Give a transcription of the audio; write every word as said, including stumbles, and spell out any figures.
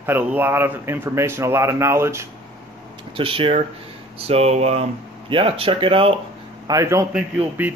Had a lot of information, a lot of knowledge to share. So um, yeah, check it out. I don't think you'll be